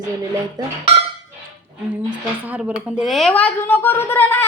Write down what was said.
शिजवलेलं आहे इथं आणि मस्त असं हरभरा पण दिले. ए, वाजू नको रुद्र. नाही.